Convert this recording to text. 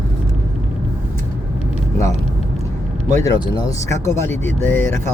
No. Moi drodzy, no zhakowali Rafała.